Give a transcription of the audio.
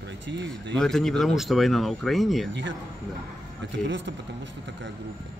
Пройти и Но это не потому, что война на Украине? Нет. Да. Это просто потому, что такая группа.